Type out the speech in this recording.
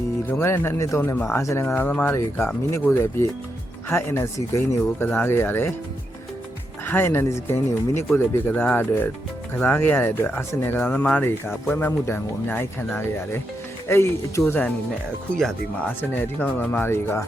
လွန်ခဲ့တဲ့2နှစ်3နှစ်မှာအာဆင်နယ်ကစားသမားတွေကမိနစ်90ပြည့် high intensity game တွေကိုကစားခဲ့ရတယ်။ High intensity game တွေကိုမိနစ်90ပြည့်ကစားရတဲ့ကစားခဲ့ရတဲ့အတွက်အာဆင်နယ်ကစားသမားတွေကပွဲမက်မှုဒဏ်ကိုအများကြီးခံစားခဲ့ရတယ်။အဲ့ဒီအကျိုးဆက်အနေနဲ့အခုရာသီမှာအာဆင်နယ်ဒီလောက်သမားတွေက